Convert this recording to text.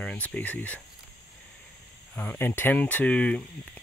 Species, and tend to